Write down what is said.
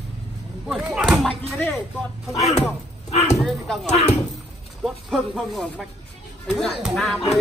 អូយមិនទៀតទេ គាត់ភឹងភឹងគេដឹងគាត់ភឹងភឹងមិនអីណា។